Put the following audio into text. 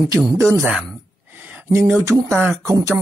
Chừng đơn giản, nhưng nếu chúng ta không chăm.